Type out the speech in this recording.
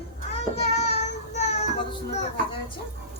কত সুন্দর করে ভাজা হয়েছে।